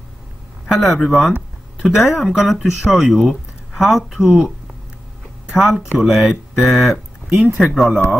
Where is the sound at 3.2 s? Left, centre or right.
Centre.